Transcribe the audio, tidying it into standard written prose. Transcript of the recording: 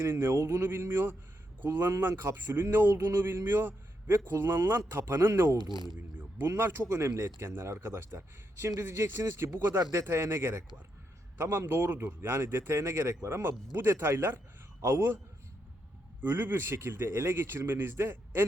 Ne olduğunu bilmiyor, kullanılan kapsülün ne olduğunu bilmiyor ve kullanılan tapanın ne olduğunu bilmiyor. Bunlar çok önemli etkenler arkadaşlar. Şimdi diyeceksiniz ki bu kadar detaya ne gerek var? Tamam, doğrudur. Yani detaya ne gerek var ama bu detaylar avı ölü bir şekilde ele geçirmenizde en